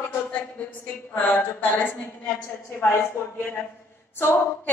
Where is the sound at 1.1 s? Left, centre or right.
Left.